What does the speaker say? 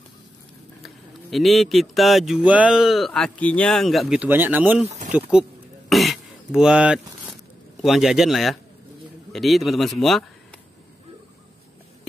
Ini kita jual akinya nggak begitu banyak, namun cukup buat uang jajan lah ya. Jadi teman-teman semua,